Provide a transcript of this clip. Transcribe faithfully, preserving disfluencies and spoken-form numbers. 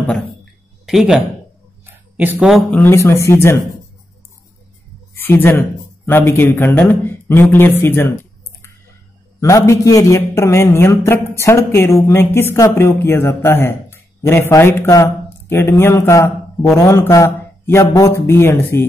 पर। ठीक है, इसको इंग्लिश में फिजन, फिजन नाभिकीय विखंडन, न्यूक्लियर फिजन। नाभिकीय रिएक्टर में नियंत्रक छड़ के रूप में किसका प्रयोग किया जाता है? ग्रेफाइट का, कैडमियम का, बोरोन का या both B and C.